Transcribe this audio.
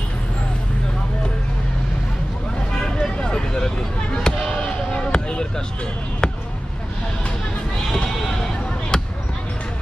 Saudi আরবের customer.